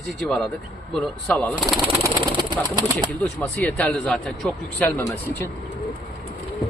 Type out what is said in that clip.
Civaladık. Bunu salalım. Bakın bu şekilde uçması yeterli zaten. Çok yükselmemesi için.